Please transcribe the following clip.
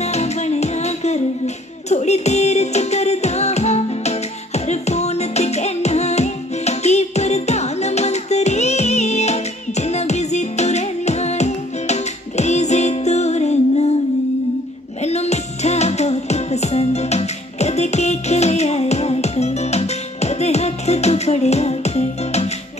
بنیا کر۔ تھوڑی دیر چ کردا ہاں، ہر فون تے کہنا اے کی پردھان منتری اے، جنا بزی توں رہنا اے، بزی توں رہنا اے۔ مینوں مٹھا بہت پسند، کدے کیک لیایا کر، کدے ہتھ توں پھڑیا کر۔